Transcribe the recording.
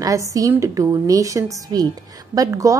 As seemed to nations sweet, but God.